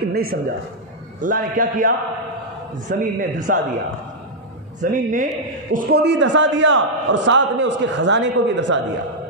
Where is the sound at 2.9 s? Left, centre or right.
Right.